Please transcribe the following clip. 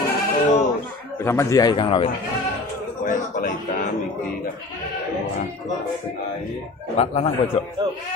Sama dia Kang Rawit. Kowe kepala hitam iki. Lanang pojok.